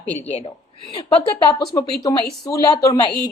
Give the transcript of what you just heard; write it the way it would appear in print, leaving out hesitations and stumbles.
Apelyido. Pagkatapos mo po ito maisulat or.